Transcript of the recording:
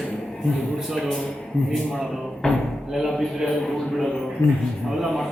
ಗುಡಿಸೋದು, clean ಮಾಡೋದು, ಅಲ್ಲೆಲ್ಲ ಬಿದ್ದರೆ ಅಲ್ಲಿ ಧೂಳು ಬೀಳೋದು, ಅವೆಲ್ಲ ಮಾಡ್ತಾ.